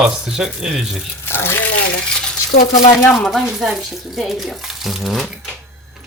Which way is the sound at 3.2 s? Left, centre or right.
Centre.